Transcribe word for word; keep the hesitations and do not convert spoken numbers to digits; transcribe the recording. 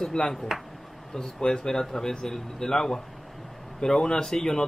Es blanco, entonces puedes ver a través del, del agua. Pero aún así yo no.